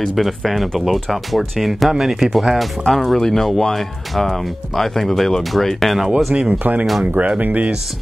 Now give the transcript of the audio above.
Been a fan of the Lowtop 14. Not many people have. I don't really know why. I think that they look great, and I wasn't even planning on grabbing these.